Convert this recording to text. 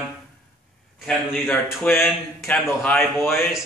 Kendall, these are twin Kendall Highboys.